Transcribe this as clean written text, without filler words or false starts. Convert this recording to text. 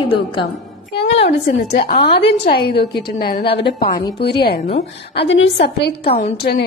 ചെയ്ത് നോക്കാം. ഞങ്ങൾ അവിടെ ചെന്നിട്ട് ആദ്യം ട്രൈ ചെയ്ത് നോക്കിയിട്ടുണ്ടായിരുന്നത് അവരുടെ പാനിപൂരി ആയിരുന്നു. അതിനൊരു സെപ്പറേറ്റ് കൗണ്ടർ തന്നെ.